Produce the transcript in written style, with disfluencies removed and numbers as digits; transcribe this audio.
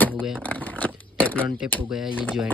हो गया, Teflon tape हो गया, ये जॉइंट।